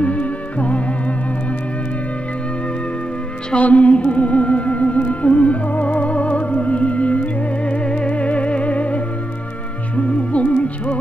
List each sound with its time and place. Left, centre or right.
0.0 s music: left
3.5 s music: left